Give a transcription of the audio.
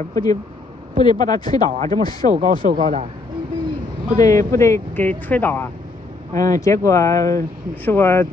不得把它吹倒啊！这么瘦高瘦高的，不得给吹倒啊！结果是我。